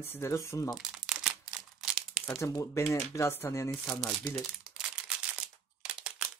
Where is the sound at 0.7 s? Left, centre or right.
Centre.